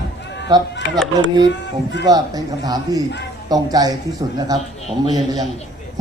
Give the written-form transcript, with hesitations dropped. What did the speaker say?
ครับสำหรับเรื่องนี้ผมคิดว่าเป็นคำถามที่ตรงใจที่สุดนะครับ ผมเรียนไปยัง